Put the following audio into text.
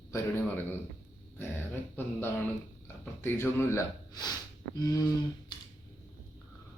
പരിപാടി എന്ന് പറയുന്നത്. വേറെ ഇപ്പം എന്താണ്, പ്രത്യേകിച്ചൊന്നുമില്ല.